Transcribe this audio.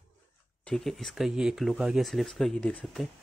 ठीक है, इसका ये एक लुक आ गया स्लीव्स का, ये देख सकते हैं।